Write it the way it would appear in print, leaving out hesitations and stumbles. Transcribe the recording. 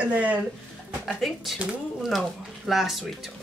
And then I think last week.